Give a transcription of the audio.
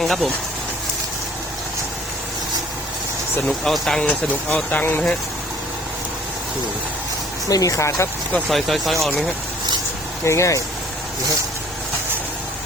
ครับผม สนุกเอาตังค์สนุกเอาตังค์นะฮะ ไม่มีขาดครับ ก็ซอยซอยซอยออกนะฮะ ง่ายๆนะฮะ